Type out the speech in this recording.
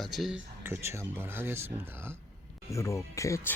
교체 한번 하겠습니다. 이렇게.